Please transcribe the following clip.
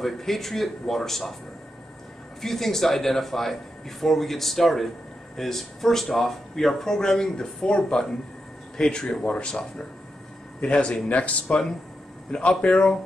Of a Patriot water softener. A few things to identify before we get started is, first off, we are programming the 4-button Patriot water softener. It has a next button, an up arrow,